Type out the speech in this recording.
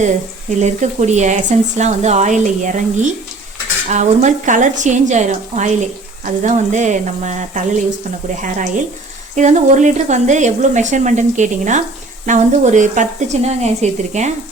இதில் இருக்கக்கூடிய எசன்ஸ்லாம் வந்து ஆயிலில் இறங்கி ஒரு மாதிரி கலர் சேஞ்ச் ஆயிரும் ஆயிலே. அதுதான் வந்து நம்ம தலையில் யூஸ் பண்ணக்கூடிய ஹேர் ஆயில். இது வந்து 1 லிட்டருக்கு வந்து எவ்வளோ மெஷர்மெண்ட்டுன்னு கேட்டிங்கன்னா, நான் வந்து ஒரு 10 சின்ன வெங்காயம் சேர்த்துருக்கேன்.